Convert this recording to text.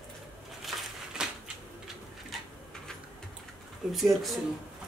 Sigaarka sino.